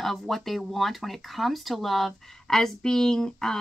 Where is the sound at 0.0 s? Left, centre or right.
Centre.